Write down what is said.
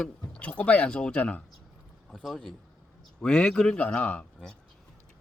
초코바이 안 사오잖아. 아, 써지. 왜 그런 줄 아나? 왜?